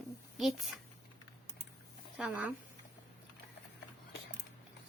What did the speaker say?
Git. Tamam.